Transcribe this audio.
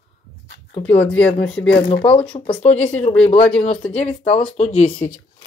Купила две, одну себе, одну Палычу. По 110 рублей. Была 99, стала 110.